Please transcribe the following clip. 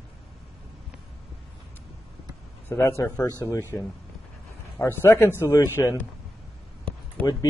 So that's our first solution. Our second solution would be